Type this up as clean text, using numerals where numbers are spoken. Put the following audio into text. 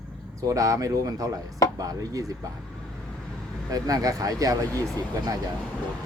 โซดาไม่รู้มันเท่าไหร่10 บาทหรือ20 บาท แต่นั่นก็ขายแก้วละ20ก็น่าจะโอเค